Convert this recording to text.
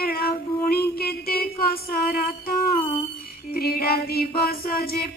ପୁଣି କେତେ କସରତ, କ୍ରୀଡ଼ା ଦିବସ ଯେ।